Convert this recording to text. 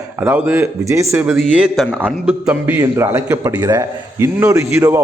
அதாவது விஜய் சேதுபதியே தன் அன்பு தம்பி என்று அழைக்கப்படுகிற இன்னொரு ஹீரோவாக.